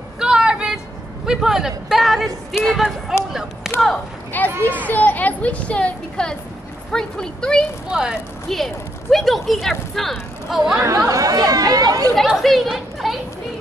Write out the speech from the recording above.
Garbage. We putting the baddest divas on the floor. As we should, because Spring 23, What? Yeah, we gon' eat every time. Oh, I know. Yeah, they know, they seen it. They seen it.